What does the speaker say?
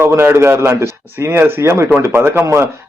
నాయుడు గారు లాంటి senior CM ఇటువంటి పథకం.